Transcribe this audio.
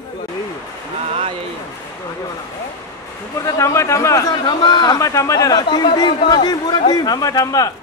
हाँ, यही है। ऊपर से थांबा थांबा थांबा थांबा जरा। टीम टीम पूरा टीम पूरा टीम। थांबा थांबा।